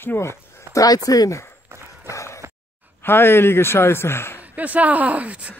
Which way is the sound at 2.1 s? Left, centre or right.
Left.